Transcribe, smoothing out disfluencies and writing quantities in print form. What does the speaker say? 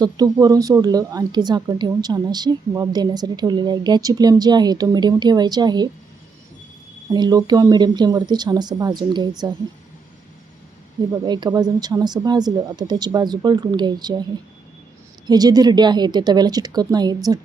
तर तूप वरून सोडलं, आणखी झाकण ठेवून छान अशी वाफ देण्यासाठी ठेवलेली आहे. गॅसची फ्लेम जी आहे तो मिडियम ठेवायची आहे आणि लो किंवा मिडियम फ्लेमवरती छान असं भाजून घ्यायचं आहे. हे बघा, एका बाजूने छान असं भाजलं, आता त्याची बाजू पलटून घ्यायची आहे. हे जे धिरडे आहे ते तव्याला चिटकत नाहीत.